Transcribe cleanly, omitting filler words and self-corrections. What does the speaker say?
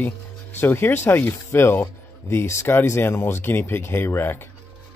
So here's how you fill the Scotty's Animals guinea pig hay rack.